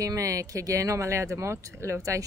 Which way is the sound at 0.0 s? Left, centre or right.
Right.